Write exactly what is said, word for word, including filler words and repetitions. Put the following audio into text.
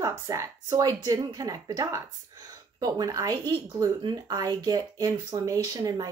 upset. So I didn't connect the dots. But when I eat gluten, I get inflammation in my